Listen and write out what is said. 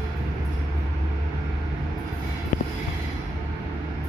(no speech)